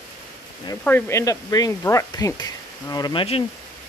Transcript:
It'll probably end up being bright pink, I would imagine.